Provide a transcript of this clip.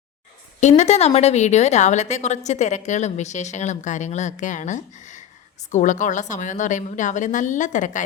ഇന്നത്തെ നമ്മുടെ വീഡിയോ രാവിലത്തെ കുറച്ച് തിരക്കുകളും വിശേഷങ്ങളും കാര്യങ്ങളും ഒക്കെയാണ്. സ്കൂളൊക്കെ ഉള്ള സമയമെന്ന് പറയുമ്പം രാവിലെ നല്ല തിരക്കായിരിക്കും.